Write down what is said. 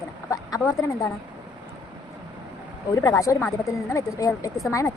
അപ്പോൾ അപവർത്തനം എന്താണ്? ഒരു പ്രകാശം ഒരു മാധ്യമത്തിൽ നിന്ന് വ്യത്യസ്തമായ.